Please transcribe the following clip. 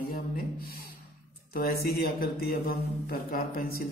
है हमने। तो ऐसी ही आकृति अब हम प्रकार पेंसिल।